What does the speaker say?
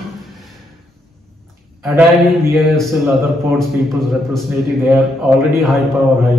Adani, VISL, other ports people's representative, they are already high power, high.